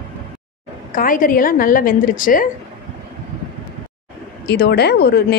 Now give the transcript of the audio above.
காய்கறியெல்லாம் நல்லா வெந்துருச்சு. இதோட ஒரு